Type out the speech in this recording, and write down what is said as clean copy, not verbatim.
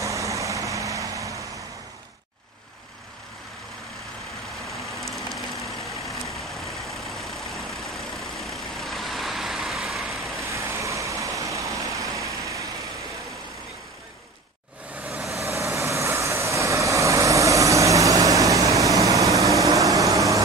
(no speech)